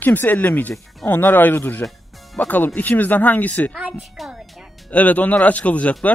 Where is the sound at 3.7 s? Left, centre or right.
Right.